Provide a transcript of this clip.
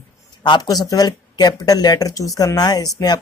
आपको सबसे पहले capital letter choose करना है। इसमें।